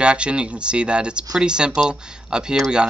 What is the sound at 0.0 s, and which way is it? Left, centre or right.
Speech, right.